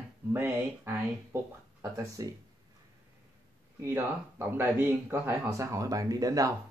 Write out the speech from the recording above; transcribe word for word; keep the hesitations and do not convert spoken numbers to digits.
May I book a taxi? Khi đó tổng đài viên có thể họ sẽ hỏi bạn đi đến đâu.